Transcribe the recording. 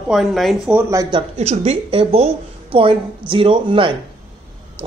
0.94, like that. It should be above 0.09.